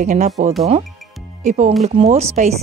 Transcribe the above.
போதும். இப்போ உங்களுக்கு மோர் ஸ்பைசி.